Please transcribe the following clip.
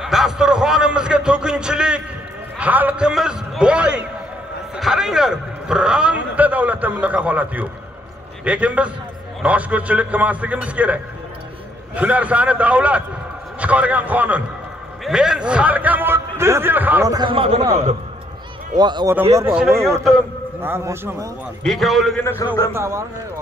Dasturxonimizga to'kinchilik, xalqimiz boy. Qaranglar, bironta davlatda bunaqa holat yo'q. Lekin biz noshukurchilik qilmasligimiz kerak. Shu narsani davlat chiqargan qonun. Men salkam 30 yil xalq xizmatini qildim. Odamlar bor, yurdim. Hali boshlamadi. Bekovligini qildim.